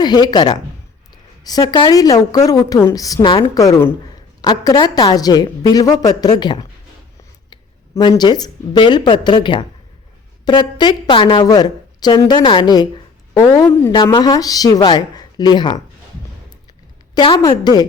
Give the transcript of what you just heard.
हे करा. सकाळी लवकर उठून स्नान करून 11 ताजे बिल्वपत्र घ्या, म्हणजेच बेलपत्र घ्या. प्रत्येक पानावर चंदनाने ओम नमः शिवाय लिहा. त्यामध्ये.